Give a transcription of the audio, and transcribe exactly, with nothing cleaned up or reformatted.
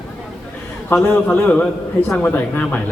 เขาเริ่มเขาเริ่มแบบว่าให้ช่างมาแต่งหน้าใหม่